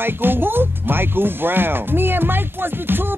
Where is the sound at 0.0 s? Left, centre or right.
Right.